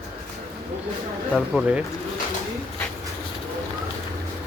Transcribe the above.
তারপরে।